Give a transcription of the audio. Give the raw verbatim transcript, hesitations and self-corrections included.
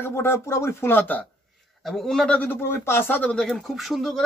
কাপড়টা পুরোপুরি ফুল হাতা এবং ওড়নাটা কিন্তু পুরোপুরি পাঁচ হাত এবং দেখেন খুব সুন্দর করে।